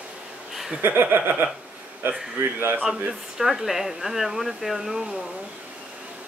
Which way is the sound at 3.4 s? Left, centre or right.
Centre.